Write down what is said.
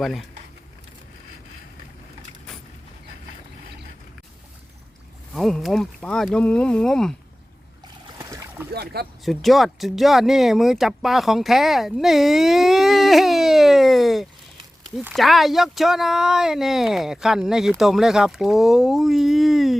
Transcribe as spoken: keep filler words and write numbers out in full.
วันนี้ เอางมปลางมงมงม สุดยอดครับ สุดยอดสุดยอดนี่มือจับปลาของแท้ นี่ พี่จ้ายกโชว์หน่อยนี่ขั้นในขี้ตมเลยครับโอ้ย